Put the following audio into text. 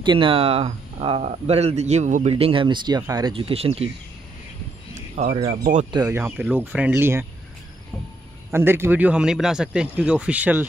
लेकिन बहरहाल ये वो बिल्डिंग है ministry of higher education की और बहुत यहाँ पे लोग फ्रेंडली हैं। अंदर की वीडियो हम नहीं बना सकते क्योंकि ऑफिशियल।